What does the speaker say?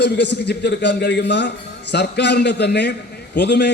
വികസിപ്പിച്ചെടുക്കാൻ കഴിയുന്ന സർക്കാരിന്റെ തന്നെ പൊതുമേഖല.